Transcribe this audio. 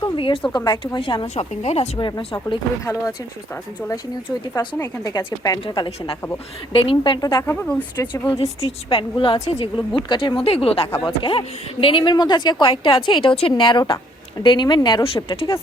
Viewers, welcome back to my channel Shopping Guide. আশা করি আপনারা সকলেই খুবই ভালো আছেন, সুস্থ আছেন। চলে আসি নিউ চৈতি ফ্যাশন। এখান থেকে আজকে প্যান্টের কালেকশন দেখাবো, ডেনিম প্যান্টও দেখাবো এবং স্ট্রেচেবল যে স্টিচ প্যান্টগুলো আছে যেগুলো বুট কাটের মধ্যে, এগুলো দেখাবো আজকে। হ্যাঁ, ডেনিমের মধ্যে আজকে কয়েকটা আছে। এটা হচ্ছে ন্যারোটা, ডেনিমের ন্যারো শেপটা, ঠিক আছে।